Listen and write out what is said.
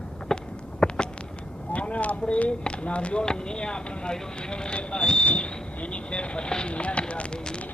અને આપણે નારિયેળ નહીં, આપણે નારિયેળ નહીં લેતા, એની ખેર બધાને અહીંયા જ રાખેલી.